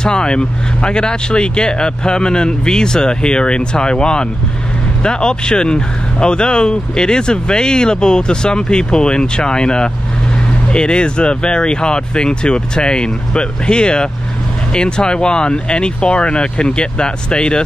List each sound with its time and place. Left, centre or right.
0.0 s speech: left